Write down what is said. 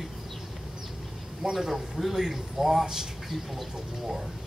One of the really lost people of the war.